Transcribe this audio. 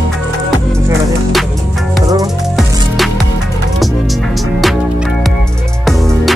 Muchas gracias. Hasta luego.